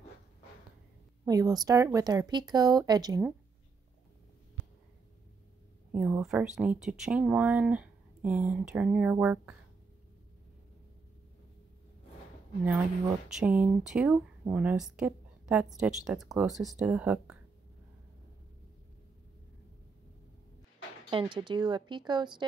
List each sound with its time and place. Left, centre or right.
1.2 s speech: centre
5.9 s speech: centre
13.3 s speech: centre
21.1 s speech: centre